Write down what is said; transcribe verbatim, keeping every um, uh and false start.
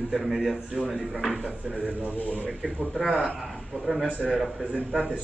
Intermediazione, di frammentazione del lavoro e che potrà, potranno essere rappresentate.